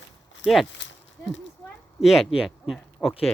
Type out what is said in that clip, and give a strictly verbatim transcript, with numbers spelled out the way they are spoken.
Yes. Just this one? Yes, yes. เนี่ยโอเค.